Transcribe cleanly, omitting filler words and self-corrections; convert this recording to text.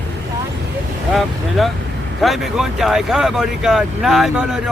ครับเห็นแล้วใครเป็นคนจ่ายค่าบริการนายพระด